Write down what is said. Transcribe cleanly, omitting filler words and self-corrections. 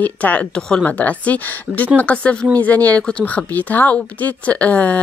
تاع الدخول المدرسي. بديت نقسم في الميزانية اللي كنت مخبيتها، وبديت.